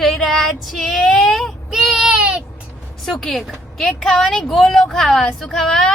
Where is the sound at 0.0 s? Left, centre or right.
Centre.